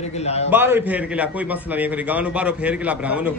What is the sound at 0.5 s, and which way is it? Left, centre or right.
A man's voice, centre.